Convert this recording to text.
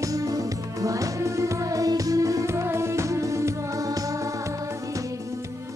Waheguru Waheguru Waheguru.